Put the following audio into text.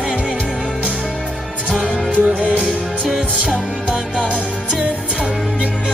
ถามตัวเองจะช้ำปานตายจะทำยังไง